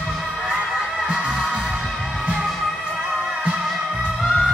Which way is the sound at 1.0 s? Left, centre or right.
Centre.